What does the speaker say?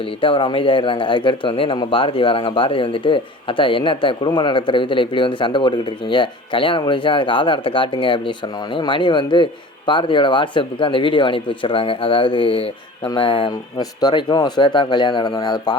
சொல்லிட்டு அவர் அமைதியாயிடுறாங்க. அதுக்கடுத்து வந்து நம்ம பாரதி வராங்க. பாரதி வந்துட்டு, அத்தா என்ன அத்தா குடும்பம் நடத்துகிற விதத்தில் இப்படி வந்து சண்டை போட்டுக்கிட்டு இருக்கீங்க, கல்யாணம் முடிஞ்சா அதுக்கு ஆதாரத்தை காட்டுங்க அப்படின்னு சொன்னோடனே மணி வந்து பாரதியோட வாட்ஸ்அப்புக்கு அந்த வீடியோ அனுப்பி வச்சிடுறாங்க. அதாவது நம்ம துரைக்கும் ஸ்வேதா கல்யாணம் நடந்தோடனே அதை.